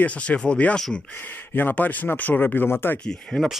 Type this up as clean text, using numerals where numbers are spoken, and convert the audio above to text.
Θα σε εφοδιάσουν για να πάρεις ένα ψωροεπιδοματάκι, ένα.